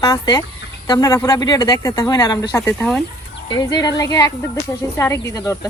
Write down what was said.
আছে। তো আপনারা পুরো ভিডিওটা দেখতে থাকুন আর আমরা সাথে থাকুন। এই যে এটার লাগে একদিক দিয়ে শেষ হয়েছে, আরেক দিকে ধরতে।